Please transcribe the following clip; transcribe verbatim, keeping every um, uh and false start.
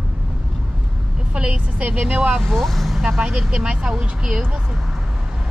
Eu falei, se você vê meu avô, é capaz dele ter mais saúde que eu e você.